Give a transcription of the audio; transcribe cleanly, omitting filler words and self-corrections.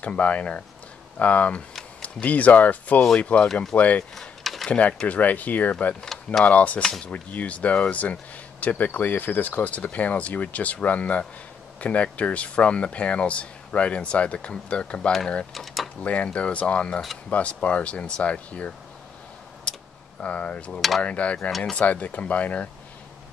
Combiner. These are fully plug and play connectors right here, but not all systems would use those, and typically if you're this close to the panels, you would just run the connectors from the panels right inside the combiner and land those on the bus bars inside here. There's a little wiring diagram inside the combiner.